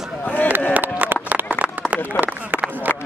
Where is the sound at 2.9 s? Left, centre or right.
Right.